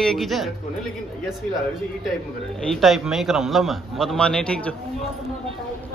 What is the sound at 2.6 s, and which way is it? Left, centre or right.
A man's voice, centre.